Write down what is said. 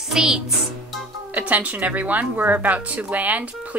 Seats! Attention everyone, we're about to land.